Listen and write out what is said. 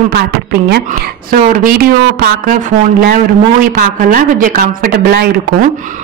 பார்த்துருப்பீங்க. ஸோ ஒரு வீடியோ பார்க்க ஃபோனில் ஒரு மூவி பார்க்கலாம் கொஞ்சம் கம்ஃபர்டபுளாக இருக்கும்.